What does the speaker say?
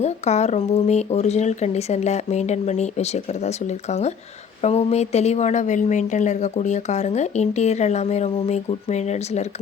Car ரொம்பவுமே original கண்டிஷனில் maintain பண்ணி வச்சுருக்கிறதா சொல்லியிருக்காங்க. ரொம்பவுமே தெளிவான வெல் மெயின்டைனில் இருக்கக்கூடிய காருங்க. இன்டீரியர் எல்லாமே ரொம்பவுமே குட் மெயின்டெனன்ஸில் இருக்குங்க.